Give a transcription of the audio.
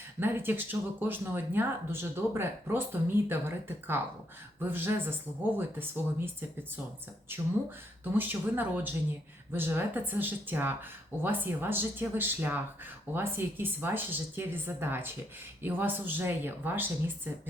Навіть якщо ви кожного дня дуже добре просто вмієте варити каву, ви вже заслуговуєте свого місця під сонцем. Чому? Тому що ви народжені, ви живете це життя, у вас є ваш життєвий шлях, у вас є якісь ваші життєві задачі, і у вас вже є ваше місце під